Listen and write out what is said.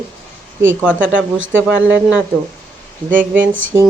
কি কথাটা বুঝতে পারলেন না তো? দেখবেন।